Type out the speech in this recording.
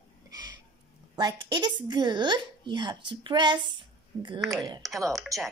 Like it is good, you have to press good. Hello. Check.